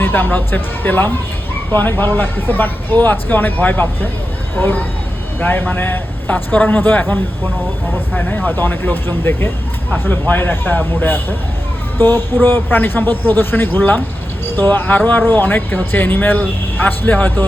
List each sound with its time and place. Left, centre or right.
0.0 s a man's voice: left
8.1 s a man's voice: left